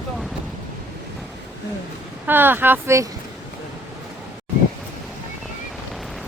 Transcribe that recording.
Half way.